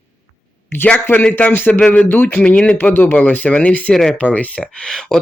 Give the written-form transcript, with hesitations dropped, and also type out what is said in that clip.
Як вони там себе ведуть, мені не подобалося, вони всі репалися.